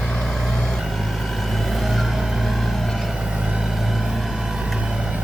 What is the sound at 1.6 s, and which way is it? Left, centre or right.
Music, centre.